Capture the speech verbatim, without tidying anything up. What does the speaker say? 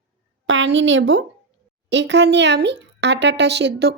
পানি নেব। এখানে আমি আটাটা সেদ্ধ।